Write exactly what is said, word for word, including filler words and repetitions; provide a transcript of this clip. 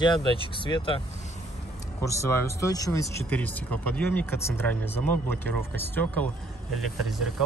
Датчик света, курсовая устойчивость, четыре стеклоподъемника, центральный замок, блокировка стекол, электрозеркала.